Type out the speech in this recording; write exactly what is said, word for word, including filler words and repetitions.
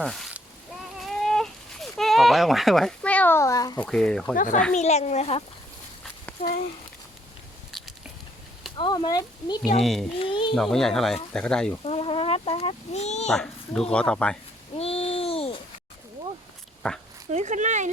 ออกไว้ออกไว้ออกไว้ ไม่ออกอ่ะ โอเคค่อย ไม่ค่อย ก็ได้ มีแรงเลยครับ โอ้มาเลยนิดเดียว นี่ ดอกไม่ใหญ่เท่าไหร่แต่ก็ได้อยู่ มาครับไปครับ นี่ ไปดูกอต่อไป นี่โอ้ ไป เฮ้ยข้างใน